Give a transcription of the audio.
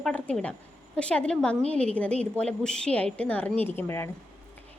പടർത്തി വിടാം. പക്ഷേ അതിലും ഭംഗിയിലിരിക്കുന്നത് ഇതുപോലെ ബുഷിയായിട്ട് നിറഞ്ഞിരിക്കുമ്പോഴാണ്.